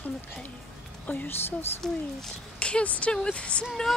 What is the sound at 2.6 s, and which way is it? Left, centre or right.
Speech, left.